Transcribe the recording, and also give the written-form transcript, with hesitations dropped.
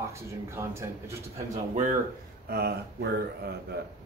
Oxygen content. It just depends on where the